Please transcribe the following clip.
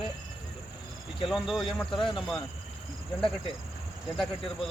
ಈ ಕೆಲವೊಂದು ಏನು ಮಾಡ್ತಾರೆ, ನಮ್ಮ ಜೆಂಡಾ ಕಟ್ಟೆ ಇರ್ಬೋದು.